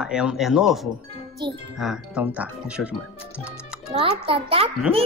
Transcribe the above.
É novo? Sim. Ah, então tá. Deixa eu te mostrar. Nossa, tá.